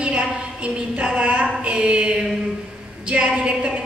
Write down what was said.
Invitada ya directamente.